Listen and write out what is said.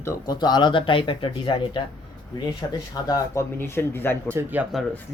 তো কত আলাদা টাইপ একটা ডিজাইন এটা, গ্রিনের সাথে সাদা কম্বিনেশন ডিজাইন করছে কি আপনার।